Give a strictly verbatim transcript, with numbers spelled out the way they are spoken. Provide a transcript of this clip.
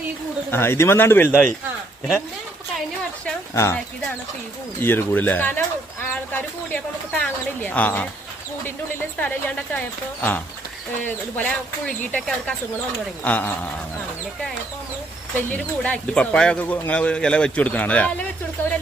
ഈ കൂട്. ആ, ഇതിമെന്നാണ്ട് വലുതായി. ആ, പിന്നെ ഇപ്പൊ കഴിഞ്ഞ വർഷം ഉണ്ടാക്കിയതാണ് ഇപ്പൊ ഈ കൂട്. ഈ ഒരു കൂടല്ലേ? കാരണം ആൾക്കാർ കൂടിയപ്പോ നമുക്ക് താങ്ങണില്ല. പിന്നെ കൂടിന്റെ ഉള്ളിൽ സ്ഥലം ഇല്ലാണ്ടൊക്കെ ആയപ്പോ ആ ഏഹ്, ഇതുപോലെ പുഴുകിയിട്ടൊക്കെ അവർക്ക് അസുഖങ്ങൾ വന്നു തുടങ്ങി. ആ ആ ആ ആ. അങ്ങനെയൊക്കെ ആയപ്പോ നമ്മള് വലിയൊരു കൂടാക്കി. ഇത് പപ്പായ ഒക്കെ അങ്ങനെ ഇല വെച്ച് കൊടുക്കണല്ലേ? ഇല വെച്ച് കൊടുക്കുക.